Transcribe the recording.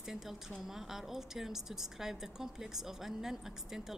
Accidental trauma are all terms to describe the complex of a non-accidental.